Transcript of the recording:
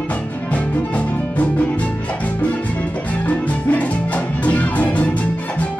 (no speech)